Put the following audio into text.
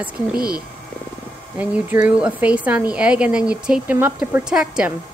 As can be. And you drew a face on the egg and then you taped him up to protect him.